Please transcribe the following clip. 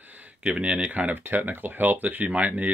giving you any kind of technical help that you might need.